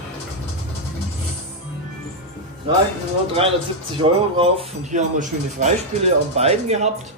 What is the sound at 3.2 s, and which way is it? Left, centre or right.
Speech, centre.